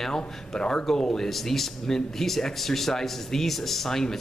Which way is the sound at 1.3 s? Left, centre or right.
Centre.